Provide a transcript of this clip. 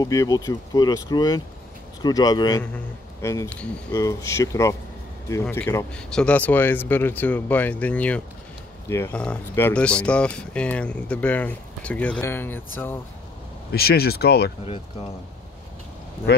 We'll be able to put a screw in, screwdriver in, and shift it up, take it up. So that's why it's better to buy the new. Yeah, it's better this stuff and the bearing together. Bearing itself. It changes color. Red color. Red.